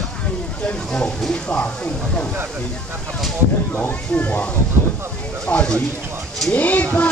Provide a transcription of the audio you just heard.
天佛菩萨众众天，天龙护法神拜礼。